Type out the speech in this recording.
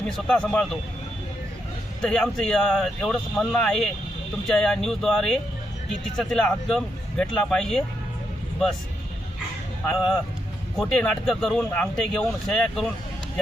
मी स्वतः सांभाळतो. तरी आमचं एवढंच म्हणणं आहे तुमच्या या न्यूजद्वारे की तिचा तिला हक्क भेटला पाहिजे बस. खोटे नाटकं करून, अंगठे घेऊन, सह्या करून.